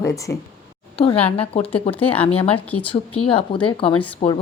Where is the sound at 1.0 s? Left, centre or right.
Left.